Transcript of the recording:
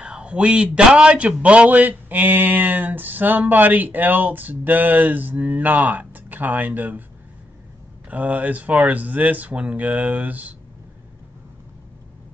We dodge a bullet and somebody else does not, kind of. As far as this one goes.